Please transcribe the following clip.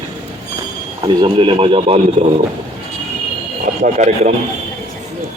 आणि जमलेल्या माझ्या बालमित्रांनो, आजचा कार्यक्रम.